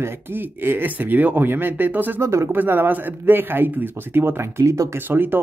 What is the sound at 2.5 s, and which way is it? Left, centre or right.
A man's voice, right.